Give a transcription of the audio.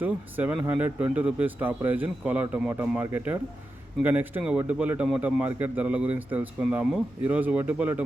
₹720 top price in Kolar tomato market. ఇంకా next ఇంకా Vaddipalli tomato market ధరల గురించి తెలుసుకుందాము. ఈరోజు వడ్డిపల్లి.